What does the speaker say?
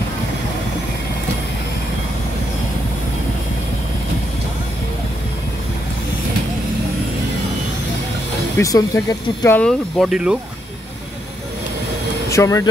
পিছন থেকে total body look. সম্মানিত।